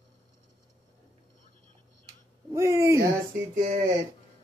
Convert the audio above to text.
Really? Yes, he did.